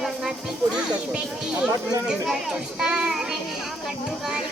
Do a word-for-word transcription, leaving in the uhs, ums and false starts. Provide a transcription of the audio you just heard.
బిట్టి పెట్టి ముద్దుగా చూస్తారే. కట్టుగాలి.